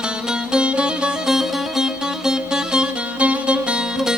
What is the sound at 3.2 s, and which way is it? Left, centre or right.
Music, right.